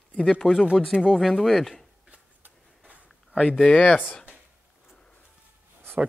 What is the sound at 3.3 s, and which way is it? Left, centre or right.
Speech, left.